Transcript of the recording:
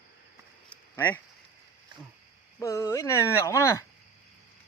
ไหน เบ้ยเนี่ยออกมาเลย